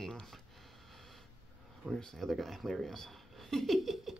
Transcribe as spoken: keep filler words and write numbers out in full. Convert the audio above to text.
Where's the other guy? There he is.